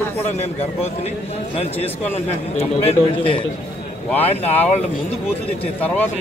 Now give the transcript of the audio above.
కూడా నేను గర్భవతిని, నన్ను చేసుకోను కంప్లైంట్ పెడితే వాళ్ళ ముందు బూతులు తిట్టే తర్వాత.